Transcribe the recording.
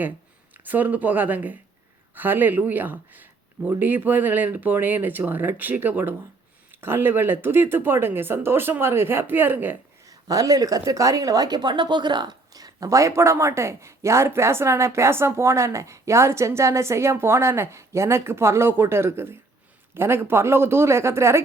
சோர்ந்து போகாதங்க. ஹல்லேலூயா. முடிய போகிற நிலையில் போனேன்னு நினச்சுவான், ரட்சிக்கப்படுவான். காலைல வேளை துதித்து பாடுங்க, சந்தோஷமாக இருங்க, ஹாப்பியாக இருங்க. ஹல்லேலூயா. கர்த்தர் காரியங்களை வாக்கியம் பண்ண போகிறார். நான் பயப்பட மாட்டேன். யார் பேசுகிறானே பேச போனானே, யார் செஞ்சானே செய்யாம போனானே, எனக்கு பரலோக கூட்டம் இருக்குது. எனக்கு பரலோக தூரில் கர்த்தர் இறக்கி.